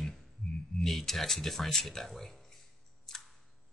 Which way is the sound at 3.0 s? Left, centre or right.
Centre.